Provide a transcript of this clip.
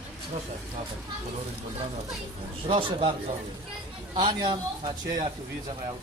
Proszę. Proszę bardzo. Ania Macieja, tu widzę, moja.